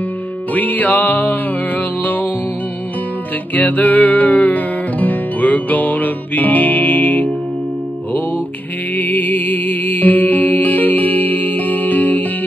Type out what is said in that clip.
We are alone together. We're gonna be okay.